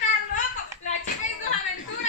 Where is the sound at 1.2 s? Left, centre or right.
Left.